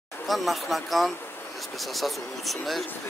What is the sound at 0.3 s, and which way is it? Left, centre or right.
A man's voice, centre.